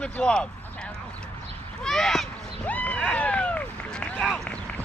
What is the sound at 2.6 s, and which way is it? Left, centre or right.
Run, left.